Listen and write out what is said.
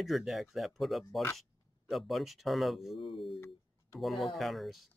Hydra deck that put a bunch ton of 1/1 counters.